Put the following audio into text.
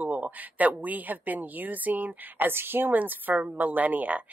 Tool that we have been using as humans for millennia.